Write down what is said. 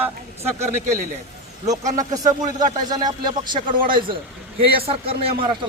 सरकारने केलेले आहेत. लोकांना कसं बुळीत गाठायचं आणि आपल्या पक्षाकडे वाढायचं हे या सरकारने या महाराष्ट्राला.